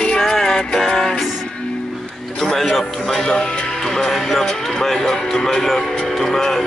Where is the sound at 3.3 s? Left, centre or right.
Centre.